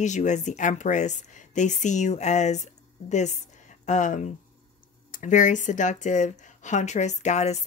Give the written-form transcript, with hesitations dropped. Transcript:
You as the Empress. They see you as this very seductive huntress, goddess.